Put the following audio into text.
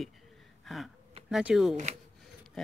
啊，那就。